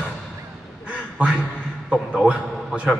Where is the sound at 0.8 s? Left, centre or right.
Centre.